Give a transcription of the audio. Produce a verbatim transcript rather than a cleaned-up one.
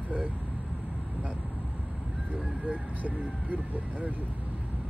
Okay, I'm not feeling great. Sending you beautiful energy.